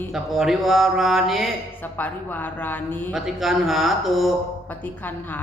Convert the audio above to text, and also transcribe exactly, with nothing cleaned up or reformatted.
สปริวารานิ สปริวารานิ ปฏิคันหาตุ ปฏิคันหา